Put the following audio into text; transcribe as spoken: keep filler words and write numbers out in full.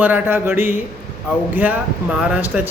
मराठा गडी अवघ्या महाराष्ट्राची.